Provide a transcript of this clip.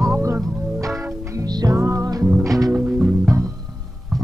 Огън и жар.